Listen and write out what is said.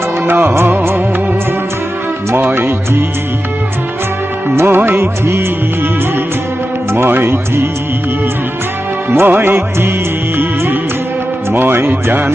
নহওঁ। মই কি, মই কি, মই কি, মই কি, মই জানো।